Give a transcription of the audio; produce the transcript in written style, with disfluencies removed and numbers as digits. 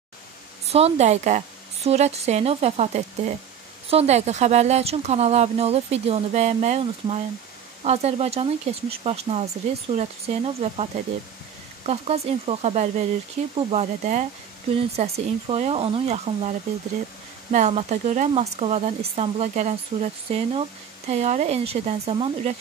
Son dəqiqə. Surət Hüseynov vəfat etdi. Son dəqiqə xəbərlər üçün kanala abunə olub videonu bəyənməyi unutmayın. Azərbaycanın keçmiş baş naziri Surət Hüseynov vəfat edib. Qafqaz İnfo xəbər verir ki, bu barədə Günün Səsi İnfoya onun yaxınları bildirib. Məlumata görə Moskvadan İstanbula gələn Surət Hüseynov təyyarə eniş edən zaman ürək